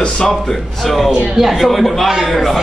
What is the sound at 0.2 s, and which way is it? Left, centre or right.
Speech, centre.